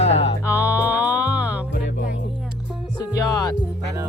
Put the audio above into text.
อ๋อ ไม่ได้บอก สุดยอด